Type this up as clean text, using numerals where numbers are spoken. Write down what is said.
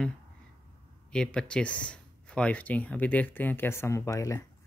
A25 5G। अभी देखते हैं कैसा मोबाइल है।